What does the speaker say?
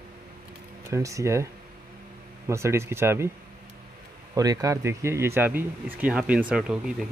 Friends, यह है Mercedes की चाबी और ये कार देखिए, ये चाबी इसकी यहाँ पे इंसर्ट होगी।